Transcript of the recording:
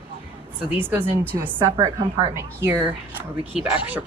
So these goes into a separate compartment here where we keep extra